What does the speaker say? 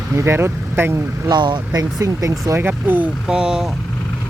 มีแต่รถแต่งหล่อแต่งซิ่งแต่งสวยครับ อู่ก็